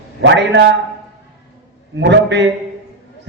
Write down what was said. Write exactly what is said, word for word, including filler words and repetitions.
વાડીના મુરબ્બી.